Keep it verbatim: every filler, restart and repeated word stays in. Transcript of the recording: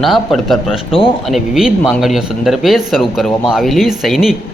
પડતર પ્રશ્નો અને વિવિધ માંગણીઓ સંદર્ભે શરૂ કરવામાં આવેલી સૈનિક.